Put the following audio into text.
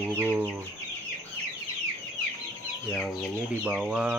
Minggu. Yang ini dibawa.